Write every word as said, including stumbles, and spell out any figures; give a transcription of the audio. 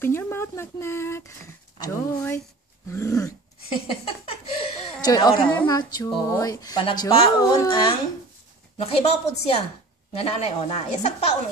Open your mouth, Nak Nak. Joy. Joy, open your mouth, Joy. Oo. Panagpaon ang nakahibaw pod siya nga nanay o na. Yasag paon.